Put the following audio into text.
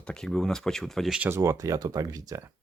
Tak jakby u nas płacił 20 zł, ja to tak widzę.